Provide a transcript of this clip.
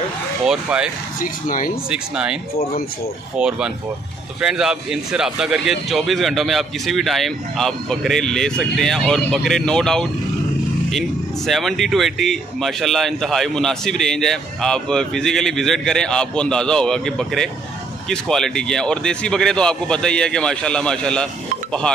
45 69 69 414। 414। तो फ्रेंड्स, आप इनसे राब्ता करके 24 घंटों में आप किसी भी टाइम आप बकरे ले सकते हैं। और बकरे no doubt in 70 to 80 माशाल्लाह इंतहाई मुनासिब रेंज है। आप फिज़िकली विज़िट करें, आपको अंदाज़ा होगा कि बकरे किस क्वालिटी के हैं। और देसी बकरे तो आपको पता ही है कि माशाल्लाह माशाल्लाह पहाड़।